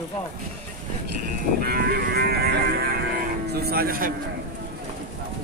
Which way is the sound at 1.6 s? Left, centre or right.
Right.